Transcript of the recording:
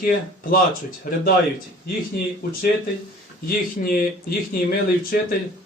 Плачуть, riдають. Їхній учитель, їхній милий вчитель.